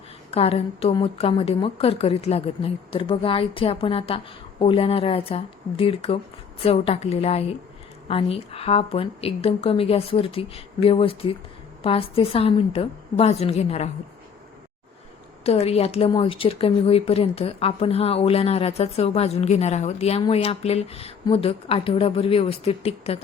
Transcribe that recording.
कारण तो मोदकामध्ये मग करकरीत लागत नाही. तर बघा, इथे आपण आता ओल्या नारळाचा 1.5 कप चव टाकलेला आहे आणि हा आपण एकदम कमी गॅसवरती व्यवस्थित 5 ते 6 मिनटं भाजून घेणार आहोत. तर यातलं मॉइश्चर कमी होईपर्यंत आपण हा ओल्या नारळाचा चव भाजून घेणार आहोत. यामुळे आपले मोदक आठवडाभर व्यवस्थित टिकतात.